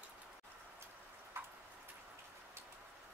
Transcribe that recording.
(no speech)